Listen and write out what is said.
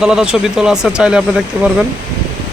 আলাদা ছবি তোলা আছে, চাইলে আপনি দেখতে পারবেন।